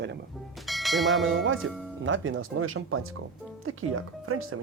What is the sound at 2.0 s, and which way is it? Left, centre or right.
Speech, right.